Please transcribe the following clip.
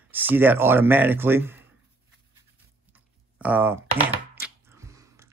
See that automatically. Man.